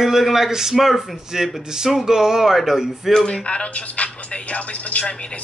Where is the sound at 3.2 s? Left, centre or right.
Left.